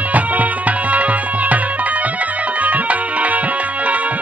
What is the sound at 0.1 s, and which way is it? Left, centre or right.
Music, right.